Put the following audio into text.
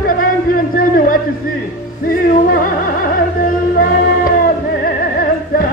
Around you and tell me what you see. See what the Lord has done.